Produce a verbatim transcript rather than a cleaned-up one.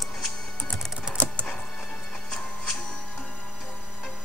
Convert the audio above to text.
(no speech)